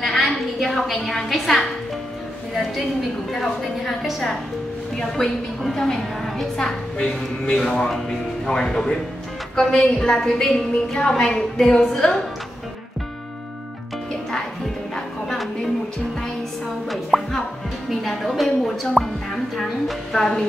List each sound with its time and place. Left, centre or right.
0.0 s a sound: centre
2.5 s a woman's voice: centre
4.9 s a woman's voice: centre
16.9 s music: centre